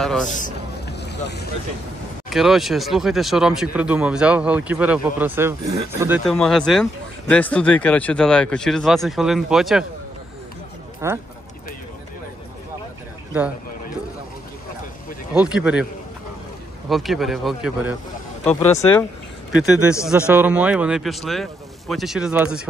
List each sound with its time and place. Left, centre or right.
0.0 s a sound: centre
0.3 s boat: left
2.2 s speech: centre
11.0 s speech: centre
15.3 s speech: centre
16.9 s speech: centre